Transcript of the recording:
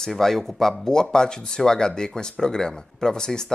Você vai ocupar boa parte do seu HD com esse programa. Para você instalar